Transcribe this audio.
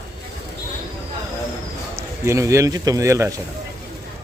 8,000 నుంచి 9,000 రాశారు.